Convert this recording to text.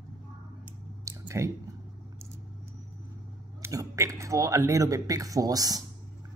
Okay. Big force, a little bit big force.